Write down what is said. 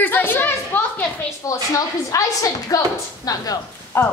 No, you guys both get face full of snow because I said goat, not go. Oh.